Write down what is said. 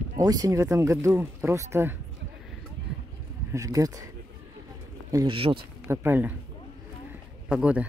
Осень в этом году просто жгет или жжет, как правильно, погода.